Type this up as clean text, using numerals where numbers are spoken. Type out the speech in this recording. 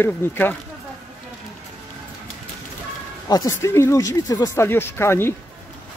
Kierownika. A co z tymi ludźmi, co zostali oszukani?